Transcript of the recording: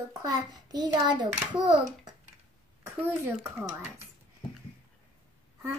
These are the cool cruiser cars. Huh?